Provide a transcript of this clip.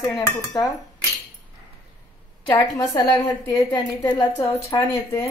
येण्यापुरता चाट मसाला घालते, त्याने त्याला चव छान येते.